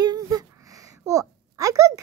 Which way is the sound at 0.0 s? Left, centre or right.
Right.